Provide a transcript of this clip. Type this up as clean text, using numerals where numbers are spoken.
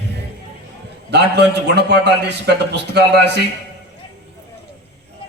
దాంట్లోంచి గుణపాఠాలు తీసి పెద్ద పుస్తకాలు రాసి.